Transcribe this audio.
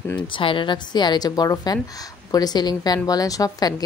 ছাইড়া রাখছি। আর এই যে বড় ফ্যান, উপরে সিলিং ফ্যান বলেন সব ফ্যান।